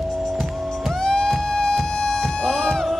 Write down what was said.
Oh.